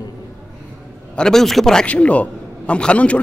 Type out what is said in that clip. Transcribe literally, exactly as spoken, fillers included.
अरे भाई उसके ऊपर एक्शन लो, हम कानून छोड़।